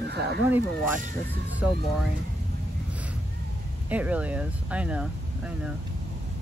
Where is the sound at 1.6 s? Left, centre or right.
Centre.